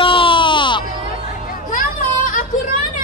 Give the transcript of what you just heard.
Halo, aku Rona.